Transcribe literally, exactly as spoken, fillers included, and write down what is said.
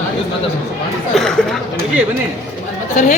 ವಿಜಯ್, ಬನ್ನಿ. ಸರ್.